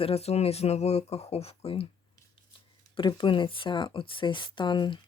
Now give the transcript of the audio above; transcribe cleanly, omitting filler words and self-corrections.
Разом із Новою Каховкою. Припиниться оцей стан.